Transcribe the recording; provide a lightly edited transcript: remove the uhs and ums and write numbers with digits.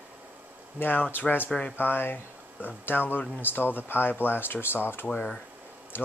Now it's Raspberry Pi. I've downloaded and installed the PiBlaster software. It